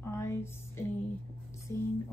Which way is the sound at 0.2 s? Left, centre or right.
Centre.